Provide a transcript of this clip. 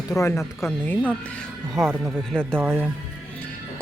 Натуральна тканина гарно виглядає.